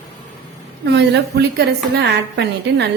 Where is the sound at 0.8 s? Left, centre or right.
Right.